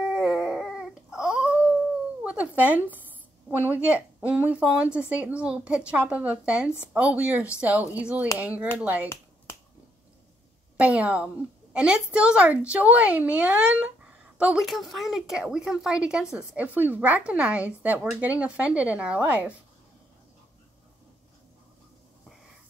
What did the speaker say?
Oh, with offense. When we fall into Satan's little pit trap of offense, oh, we are so easily angered, like, bam. And it steals our joy, man. But we can fight against this if we recognize that we're getting offended in our life.